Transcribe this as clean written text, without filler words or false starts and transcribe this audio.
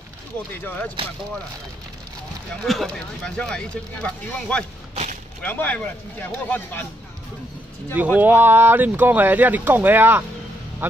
这五块就要1万块啦，两尾五块1万双来1100 1万块，有人买无啦？真正好看1万。你花，你毋讲的，你还是讲的啊？啊，